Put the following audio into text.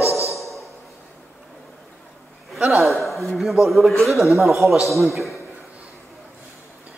Ana, yo'lab ko'ringlar, nimani xohlashingiz mumkin.